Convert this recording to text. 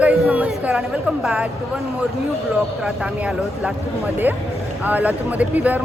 Guys, नमस्कार आणि welcome back to one more new vlog. तर आता आम्ही आलो आहोत लातूरमध्ये. लातूरमध्ये PVR.